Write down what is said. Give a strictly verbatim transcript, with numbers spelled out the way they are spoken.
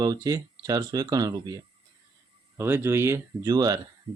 ભાવ છે ચારસો એકાણું રૂપિયા. હવે જોઈએ જુવાર.